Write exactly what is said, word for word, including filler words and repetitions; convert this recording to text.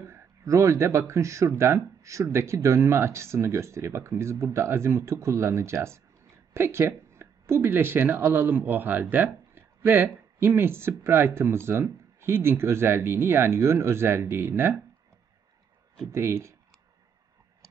Roll'de bakın şuradan şuradaki dönme açısını gösteriyor. Bakın, biz burada azimutu kullanacağız. Peki, bu bileşeni alalım o halde ve image sprite'ımızın heading özelliğini, yani yön özelliğine, bu değil.